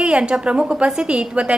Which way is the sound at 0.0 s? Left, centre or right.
Centre.